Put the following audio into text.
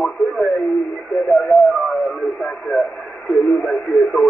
Aussi, mais il était derrière en même temps que nous dans le QSO.